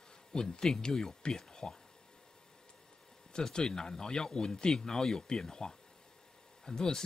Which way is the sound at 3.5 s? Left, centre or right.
Centre.